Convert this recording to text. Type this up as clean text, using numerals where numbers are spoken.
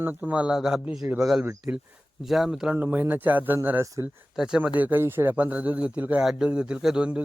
तुम्हाला गाभणी शेळी बघायला भेटतील, ज्या मित्रांनो महिन्याच्या आत जाणार असतील. त्याच्यामध्ये काही शेळ्या 15 दिवस घेतील, काही 8 दिवस घेतील, काही 2 दिवस.